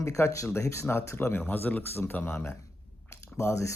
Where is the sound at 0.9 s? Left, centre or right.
Left.